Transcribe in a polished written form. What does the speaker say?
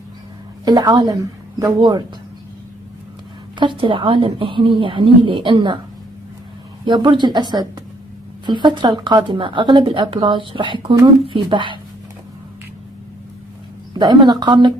العالم، The World. كرت العالم هني يعني لي أن يا برج الأسد في الفترة القادمة أغلب الأبراج راح يكونون في بحث. دائما أقارنك.